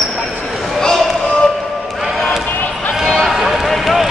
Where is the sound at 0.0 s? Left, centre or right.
Centre.